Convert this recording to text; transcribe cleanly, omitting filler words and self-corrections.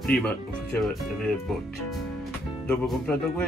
Prima non faceva avere bocce. Dopo ho comprato